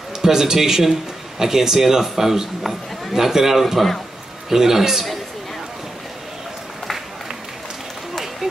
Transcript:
Presentation, I can't say enough. I knocked that out of the park. Really nice.